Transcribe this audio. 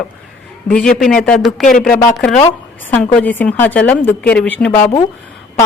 BJP నేత దుక్కేరి ప్రభాకర్ రావు, సంకోజీ సింహాచలం, దుక్కేరి విష్ణుబాబు,